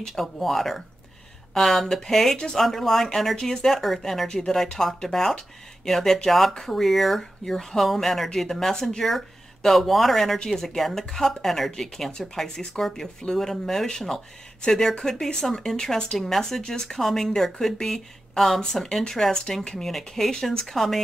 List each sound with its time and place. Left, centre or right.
0.0 s speech: centre
2.6 s speech: centre; by 19.8 s left
19.8 s speech: centre